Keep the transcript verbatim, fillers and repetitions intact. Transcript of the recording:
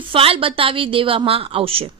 File બતાવી દેવામાં આવશે.